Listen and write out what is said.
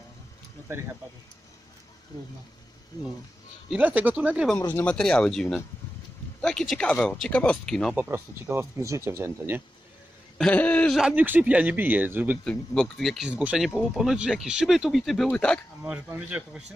Loterii chyba. Trudno. No. I dlatego tu nagrywam różne materiały dziwne. Takie ciekawe, ciekawostki, no po prostu ciekawostki z życia wzięte, nie? Żadnych szyb ja nie biję, żeby, bo jakieś zgłoszenie było ponoć, że jakieś szyby tu bite były, tak? A może pan widział kogoś?